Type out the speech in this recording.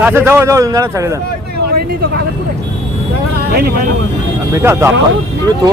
असं जवळ जवळ येऊन जाणार सगळेजण. मी काय म्हणतो, आपण तुम्ही.